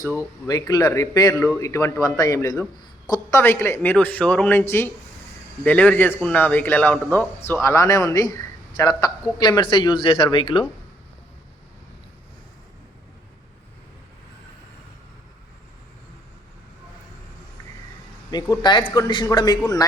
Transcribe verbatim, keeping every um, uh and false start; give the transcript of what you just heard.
Vehicle రిపేర్లు ఇటువంటివంతా ఏం లేదు. కొత్త వెహికలే. మీరు షోరూమ్ నుంచి డెలివరీ చేసుకున్న వెహికల్ ఎలా ఉంటుందో సో అలానే ఉంది. చాలా తక్కువ కిలోమీటర్సే యూజ్ చేశారు వెహికల్. మీకు టైర్స్ కండిషన్ కూడా మీకు.